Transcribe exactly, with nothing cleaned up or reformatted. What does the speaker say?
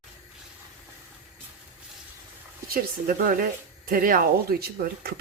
İçerisinde böyle tereyağı olduğu için böyle köpük.